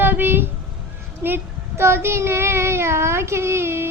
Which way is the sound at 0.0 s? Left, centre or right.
Right.